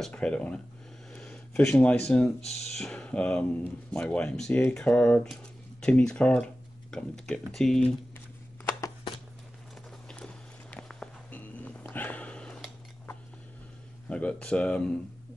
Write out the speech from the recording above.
Credit on it. Fishing license, my YMCA card, Timmy's card, got me to get my tea. I got